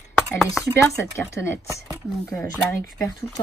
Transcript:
Elle est super cette cartonnette. Donc je la récupère tout le temps.